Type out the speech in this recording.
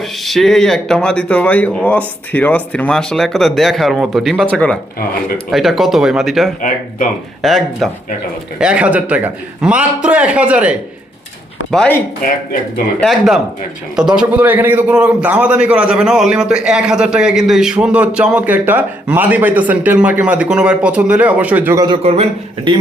সেই একটা মাদি তো ভাই, অস্থির অস্থির, মাশাআল্লাহ, এক কথা দেখার মতো। ডিম বাচ্চা করা? হ্যাঁ, 100%। এটা কত ভাই মাদিটা? একদম। একদম। 1000 টাকা। 1000 টাকা, মাত্র 1000-এ ভাই। একদম। একদম। একদম। তো দর্শক বন্ধুরা, এখানে কিন্তু কোনো রকম দামাদামি করা যাবে না। অনলি মাত্র 1000 টাকায় কিন্তু এই সুন্দর চমৎকার একটা মাদি পাইতেছেন, টেলমার্কের মাদি। কোনো ভাই পছন্দ হলে অবশ্যই যোগাযোগ করবেন। ডিম।